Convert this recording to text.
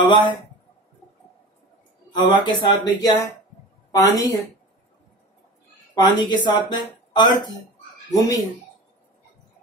हवा है, हवा के साथ में क्या है? पानी है, पानी के साथ में अर्थ है, भूमि है।